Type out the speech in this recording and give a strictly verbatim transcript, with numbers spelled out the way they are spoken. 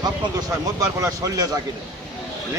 স্বপ্ন দোষ হয়, মতবার বলে শল্য জাগিলে।